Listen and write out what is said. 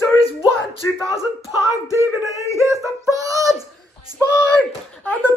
There is one 2,000 pound DVD. Here's the front, spine, and the